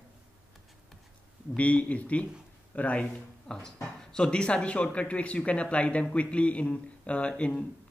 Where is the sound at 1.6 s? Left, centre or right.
Left.